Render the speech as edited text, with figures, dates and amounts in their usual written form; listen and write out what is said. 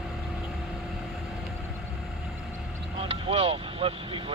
On 12, left speed.